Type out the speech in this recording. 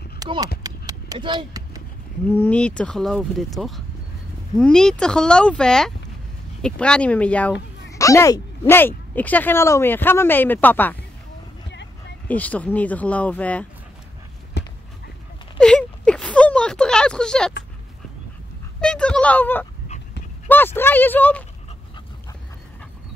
Kom maar. 1, 2. Niet te geloven dit, toch? Niet te geloven, hè? Ik praat niet meer met jou. Nee, nee. Ik zeg geen hallo meer. Ga maar mee met papa. Is toch niet te geloven, hè? Ik voel me achteruit gezet. Niet te geloven. Bas, draai eens om.